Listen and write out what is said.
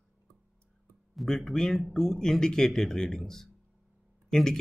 between two indicated readings.